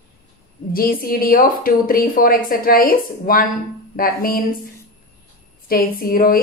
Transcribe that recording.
GCD of 2, 3, 4, etc. is 1. That means state 0.